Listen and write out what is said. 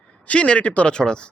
সেই ন্যারেটিভ তোরা ছড়াস।